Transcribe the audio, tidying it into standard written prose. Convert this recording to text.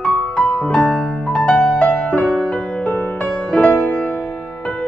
(no speech)